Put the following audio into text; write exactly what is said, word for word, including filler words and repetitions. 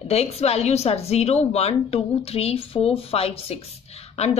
The x values are zero, one, two, three, four, five, six and the